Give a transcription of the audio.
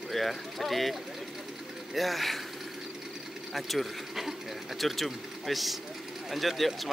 Ya. Jadi ya acur, ya, acur cum. Wis, lanjut yuk.